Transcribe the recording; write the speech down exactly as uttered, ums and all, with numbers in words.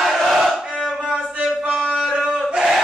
Emma Stefano.